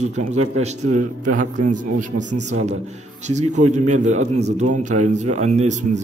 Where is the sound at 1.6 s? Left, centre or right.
Right.